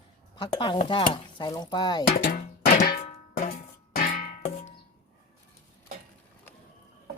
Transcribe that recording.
ผักปังจ้าใส่ลงไป